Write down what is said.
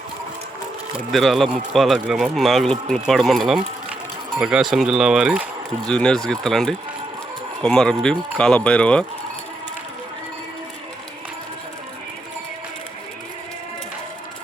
మద్దిరాల ముప్పాల గ్రామం, నాగులుప్పలపాడు మండలం, ప్రకాశం జిల్లా వారి జూనియర్స్ గిత్తలండి. కొమరం భీం కాలభైరవ.